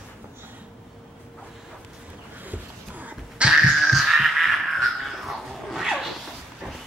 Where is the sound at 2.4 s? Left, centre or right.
Right.